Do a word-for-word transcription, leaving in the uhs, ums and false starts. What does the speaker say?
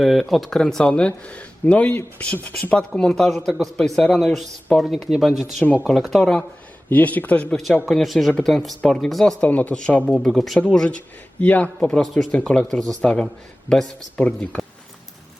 Odkręcony. No i przy, w przypadku montażu tego spacera, no już wspornik nie będzie trzymał kolektora. Jeśli ktoś by chciał koniecznie, żeby ten wspornik został, no to trzeba byłoby go przedłużyć. Ja po prostu już ten kolektor zostawiam bez wspornika.